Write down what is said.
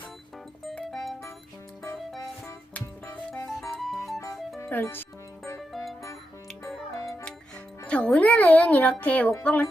자, 오늘은 이렇게 먹방을.